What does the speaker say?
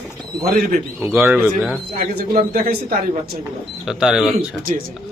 ঘরের বেবি। ঘরের বেবি, হ্যাঁ। আগে যেগুলো আমি দেখাইছি তারই বাচ্চাগুলো। তারই বাচ্চা। জি জি।